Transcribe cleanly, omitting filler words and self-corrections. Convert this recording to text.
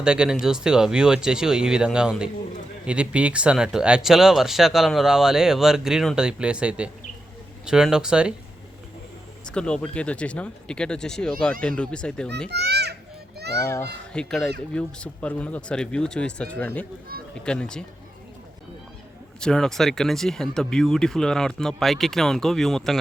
దగ్గర నుంచి చూస్తే వ్యూ వచ్చేసి ఈ విధంగా ఉంది. ఇది పీక్స్ అన్నట్టు. యాక్చువల్గా వర్షాకాలంలో రావాలి, ఎవర్ గ్రీన్ ఉంటుంది ఈ ప్లేస్ అయితే. చూడండి ఒకసారి. లోపలికి అయితే వచ్చేసినాం. టికెట్ వచ్చేసి ఒక 10 రూపీస్ అయితే ఉంది. ఇక్కడ అయితే వ్యూ సూపర్గా ఉన్నది. ఒకసారి వ్యూ చూపిస్తా చూడండి. ఇక్కడ నుంచి చూడండి ఒకసారి, ఇక్కడ నుంచి ఎంత బ్యూటిఫుల్గా కనబడుతుందో. పైకి ఎక్కినాం అనుకో వ్యూ మొత్తం.